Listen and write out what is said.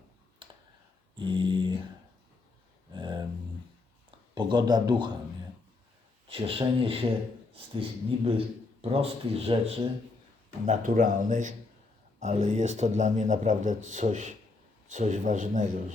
I pogoda ducha, nie? Cieszenie się z tych niby prostych rzeczy, naturalnych, ale jest to dla mnie naprawdę coś ważnego.